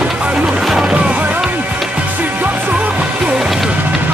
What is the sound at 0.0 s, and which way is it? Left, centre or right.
Music, right.